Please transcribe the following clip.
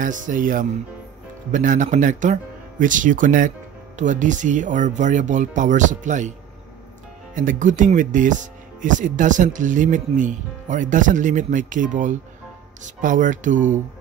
Has a banana connector which you connect to a DC or variable power supply. And the good thing with this is it doesn't limit me, or it doesn't limit my cable power to